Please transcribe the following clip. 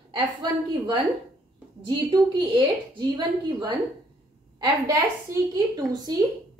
F1 की 1, G2 की 8, G1 की 1, F dash C की 2C।